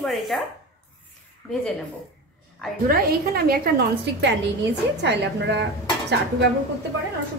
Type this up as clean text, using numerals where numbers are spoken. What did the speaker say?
এবার এটা ভেজে নেব। আর বন্ধুরা, এইখানে আমি একটা ননস্টিক প্যান নিয়ে নিয়েছি, চাইলে আপনারা চাটু ব্যবহার করতে পারেন, অসুবিধা।